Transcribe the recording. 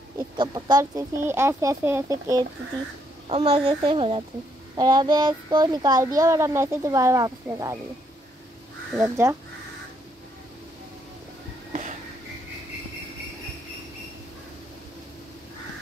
इसको पकड़ती थी, ऐसे ऐसे ऐसे करती थी और मज़े से हो जाती। और अब मैं इसको निकाल दिया और अब मैं इसे दोबारा वापस लगा दिया। लग जा।